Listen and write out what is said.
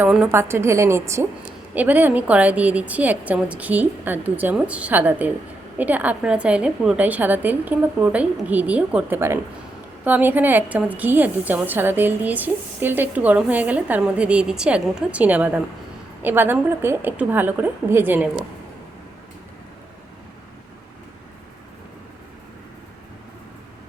অন্য পাত্রে ঢেলে নিচ্ছি। এবারে আমি কড়াই দিয়ে দিচ্ছি 1 চামচ ঘি আর 2 চামচ সাদা তেল। এটা আপনারা চাইলে পুরোটাই সাদা তেল কিংবা পুরোটাই ঘি দিয়েও করতে পারেন। তো আমি এখানে 1 চামচ ঘি আর 2 চামচ সাদা তেল দিয়েছি। তেলটা একটু গরম হয়ে গেলে তার মধ্যে দিয়ে দিচ্ছি 1 মুঠো বাদাম। এই বাদামগুলোকে একটু ভালো করে ভেজে নেব।